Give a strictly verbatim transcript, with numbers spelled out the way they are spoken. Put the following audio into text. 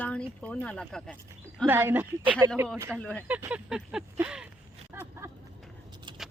आणि फोन आला का काय? नाही नाही. हॅलो, चालू आहे.